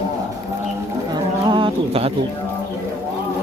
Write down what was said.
สาธุสาธุ